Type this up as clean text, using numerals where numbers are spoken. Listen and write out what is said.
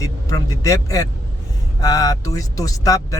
From the DepEd to stop the